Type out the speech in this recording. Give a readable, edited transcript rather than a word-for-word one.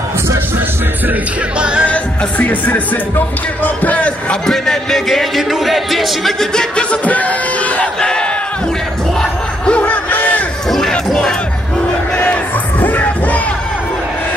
Fresh, fresh, fresh, to they kick my ass. I see a citizen, don't forget my past. I been that nigga and you knew that dick. She make the dick disappear. Who that boy? Who that man? Who that boy? Who that man? Who that boy?